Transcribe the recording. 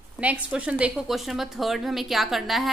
Next question देखो, question number third में हमें क्या करना है।